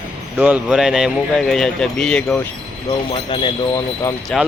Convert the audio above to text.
ડોલ ભરાઈને અહીં મુકાઈ ગઈ છે. અત્યારે બીજી ગૌ માતાને દોવાનું કામ ચાલુ.